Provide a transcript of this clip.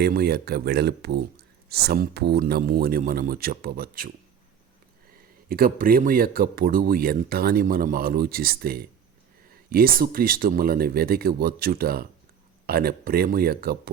ప్రేమ యొక్క వెడల్పు సంపూర్ణము అని మనము చెప్పవచ్చు. ఇక ప్రేమ యొక్క పొడవు ఎంత అని మనం ఆలోచిస్తే, యేసుక్రీస్తు మనల్ని వెదకి వచ్చుట ఆయన ప్రేమ యొక్క.